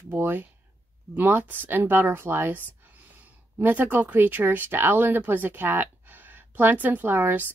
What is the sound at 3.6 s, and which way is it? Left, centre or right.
Speech, right.